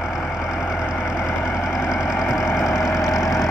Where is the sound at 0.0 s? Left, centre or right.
Centre.